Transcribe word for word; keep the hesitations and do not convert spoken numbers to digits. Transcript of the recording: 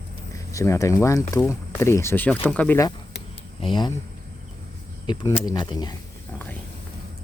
So meron tayong one, two, three. So itong kabila, ayan, ipon na din natin yan. Okay.